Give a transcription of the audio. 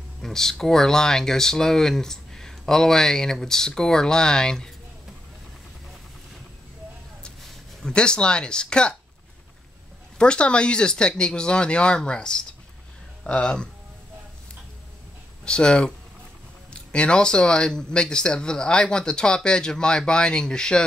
And score a line, go slow and all the way, and it would score a line. This line is cut. First time I used this technique was on the armrest. And also I make the step that I want the top edge of my binding to show.